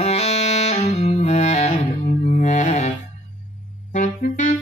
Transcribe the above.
(no speech)